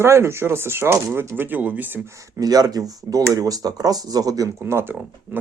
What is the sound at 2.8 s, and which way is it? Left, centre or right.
Speech, right.